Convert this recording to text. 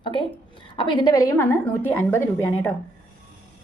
Okay, അപ്പോൾ ഇതിന്റെ വിലയും അന്ന് 150 രൂപയാണ് കേട്ടോ.